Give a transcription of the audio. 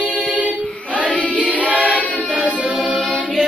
Hari igihe tutazongera.